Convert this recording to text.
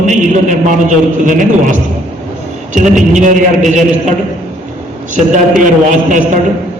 ఇల్లు నిర్మాణం జరుగుతుంది అనేది వాస్తవం. ఎందుకంటే ఇంజనీర్ గారు డిజైన్ ఇస్తాడు, సిద్ధార్థి గారు వాస్తు వేస్తాడు.